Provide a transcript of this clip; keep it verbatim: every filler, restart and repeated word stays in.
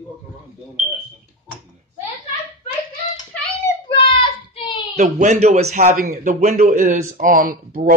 You walk around doing all that stuff to Courtney. Where's my freaking painting brush thing? The window is having, the window is um broken.